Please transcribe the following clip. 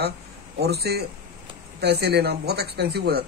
और उससे पैसे लेना बहुत एक्सपेंसिव हो जाता है।